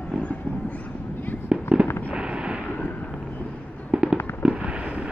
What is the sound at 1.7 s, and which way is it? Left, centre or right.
Fireworks, right.